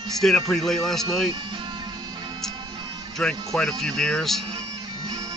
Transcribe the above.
Stayed up pretty late last night. Drank quite a few beers.